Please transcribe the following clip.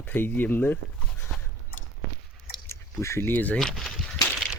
થઈ ગઈ એમને પૂછી લઈએ જઈ.